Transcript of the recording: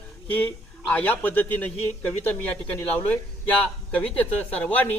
ही या पद्धतीनं ही कविता मी या ठिकाणी लावलोय. या कवितेचं सर्वांनी.